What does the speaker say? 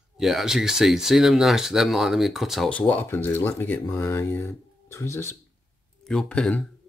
Yeah, as you can see them nice, them like them cut out. So what happens is, let me get my tweezers, your pin.